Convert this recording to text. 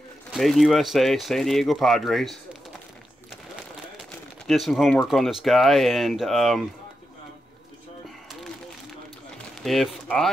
Made in USA, San Diego Padres. Did some homework on this guy, and if I